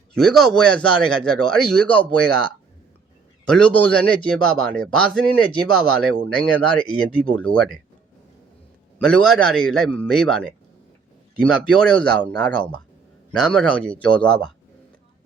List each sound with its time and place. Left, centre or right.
0.1 s a man's voice: centre
3.4 s a man's voice: centre
9.0 s a man's voice: centre